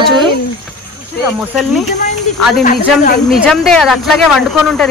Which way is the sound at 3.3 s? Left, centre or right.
Centre.